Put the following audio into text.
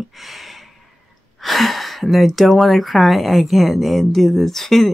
And I don't want to cry again and do this video.